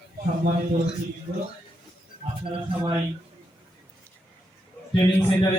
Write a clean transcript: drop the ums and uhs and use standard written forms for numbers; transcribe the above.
সম্মানিত অতিথিবৃন্দ, আপনারা সবাই ট্রেনিং সেন্টারে।